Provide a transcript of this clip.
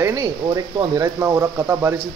है नहीं। और एक तो अंधेरा इतना हो रखा था, बारिश।